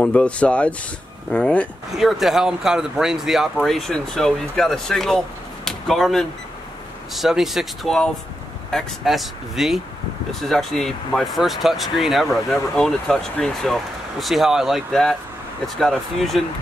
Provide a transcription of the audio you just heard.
On both sides. All right. Here at the helm, kind of the brains of the operation. So he's got a single Garmin 7612 XSV. This is actually my first touchscreen ever. I've never owned a touchscreen, so we'll see how I like that. It's got a Fusion.